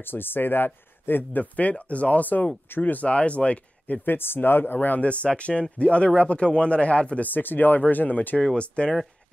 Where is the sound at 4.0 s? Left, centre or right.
Left.